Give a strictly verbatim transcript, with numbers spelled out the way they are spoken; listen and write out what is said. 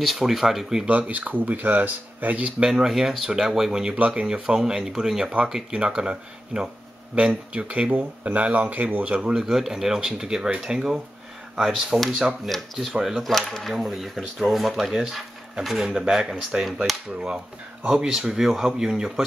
This forty-five degree plug is cool because it has this bend right here, so that way when you plug in your phone and you put it in your pocket, you're not gonna, you know, bend your cable. The nylon cables are really good and they don't seem to get very tangled. I just fold these up and it's just what it looked like, but normally you can just throw them up like this and put it in the bag and stay in place very well. I hope this review helped you in your purchase.